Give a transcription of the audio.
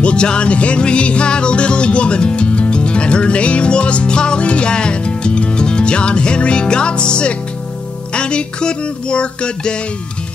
Well, John Henry, he had a little woman, and her name was Polly Ann. John Henry got sick, and he couldn't work a day.